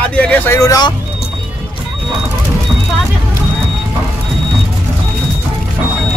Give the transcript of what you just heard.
आगे सही हो जाओ।